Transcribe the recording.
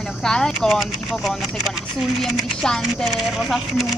Enojada, con tipo, con, no sé, con azul bien brillante, rosa fluo.